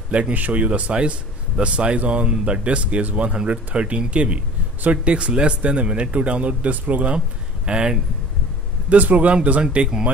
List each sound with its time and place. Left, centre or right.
0.3 s speech: right
7.6 s speech: right
8.8 s speech: right
9.3 s speech: right